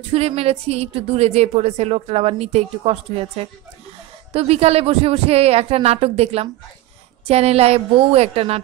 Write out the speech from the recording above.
ছুঁড়ে মেরেছি, একটু দূরে যেয়ে পড়েছে, লোকটার আবার নিতে একটু কষ্ট হয়েছে। তো বিকালে বসে বসে একটা নাটক দেখলাম, চ্যানেল আইয়ে বউ একটা নাটক।